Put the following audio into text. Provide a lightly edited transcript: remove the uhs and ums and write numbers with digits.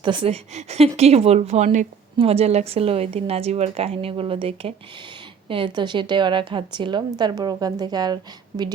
কি বলবো, অনেক মজা লাগছিল ওই দিন নাজিবার কাহিনীগুলো দেখে। তো সেটাই ওরা খাচ্ছিল। তারপর ওখান থেকে আর ভিডিও।